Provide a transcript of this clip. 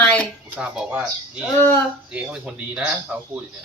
อุตส่าห์บอกว่านี่ เออ เจ๊เขาเป็นคนดีนะเขาพูดอย่างเนี้ย